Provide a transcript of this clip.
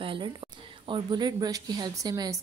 Palette और bullet brush की help से मैं।